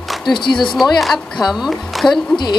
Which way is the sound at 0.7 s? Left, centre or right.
Centre.